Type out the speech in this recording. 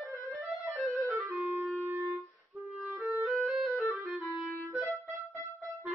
(no speech)